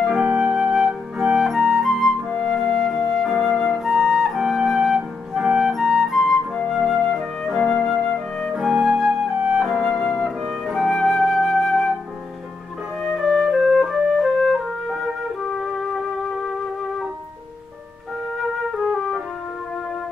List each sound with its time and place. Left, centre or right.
0.0 s flute: centre
2.5 s music: centre
3.3 s flute: centre
5.7 s music: centre
6.3 s flute: centre
6.7 s flute: centre
13.0 s music: centre